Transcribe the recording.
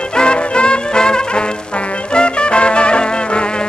(no speech)